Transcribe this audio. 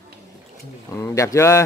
Ừ, đẹp chưa?